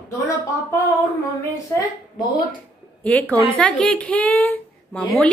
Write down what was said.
दोनों पापा और मम्मी से बहुत। ये कौन सा केक है? मामूली।